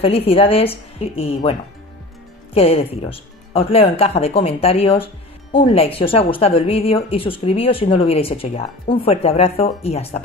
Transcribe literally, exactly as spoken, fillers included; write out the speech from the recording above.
Felicidades y, bueno, qué de deciros. Os leo en caja de comentarios, un like si os ha gustado el vídeo y suscribíos si no lo hubierais hecho ya. Un fuerte abrazo y hasta pronto.